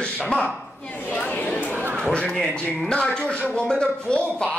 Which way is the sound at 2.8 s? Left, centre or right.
Centre.